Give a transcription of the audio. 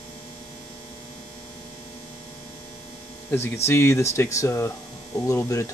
As you can see, this takes a little bit of